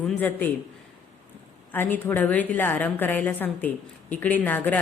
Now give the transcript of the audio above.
जाते आणि थोडा वेळ तिला आराम करायला सांगते. इकडे नागराज.